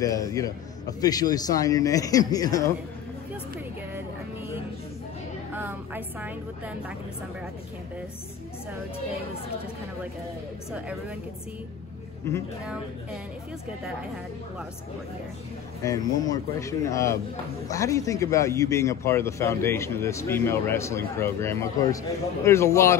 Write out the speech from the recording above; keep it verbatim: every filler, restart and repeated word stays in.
To, you know, officially sign your name, you know? It feels pretty good. I mean, um, I signed with them back in December at the campus, so today was just kind of like a, so everyone could see, Mm-hmm. you know, and it feels good that I had a lot of support here. And one more question. Uh, how do you think about you being a part of the foundation of this female wrestling program? Of course, there's a lot